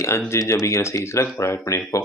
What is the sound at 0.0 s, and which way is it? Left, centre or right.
Speech, left.